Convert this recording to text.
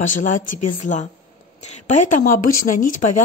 Пожелают тебе зла. Поэтому обычно нить повязана.